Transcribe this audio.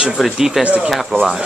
For the defense to capitalize.